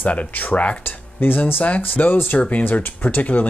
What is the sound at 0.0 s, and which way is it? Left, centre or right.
Speech, left.